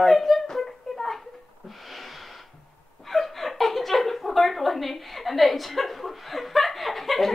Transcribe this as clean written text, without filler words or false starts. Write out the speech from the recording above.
Agent 69. Agent 420 and Agent 4. And